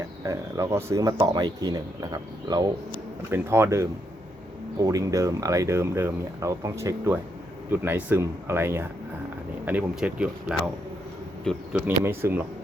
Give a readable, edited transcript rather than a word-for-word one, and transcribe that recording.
เราก็ซื้อมาต่อมาอีกทีหนึ่งนะครับแล้วมันเป็นท่อเดิม O-ring เดิมอะไรเดิมเดิมเนี่ยเราต้องเช็คด้วยจุดไหนซึมอะไรเงี้ยอันนี้ผมเช็คอยู่แล้ว จุดนี้ไม่ซึมหรอก